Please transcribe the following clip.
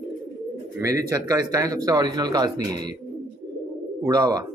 मेरी छत का इस टाइम सबसे ओरिजिनल कासनी है ये, उड़ा हुआ।